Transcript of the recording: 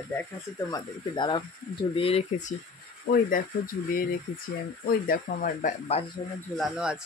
দেখাচ্ছি তোমাদেরকে, দাঁড়াও, ঝুলিয়ে রেখেছি। ওই দেখো ঝুলিয়ে রেখেছি আমি, ওই দেখো আমার বাসার সামনে ঝুলানো আছে।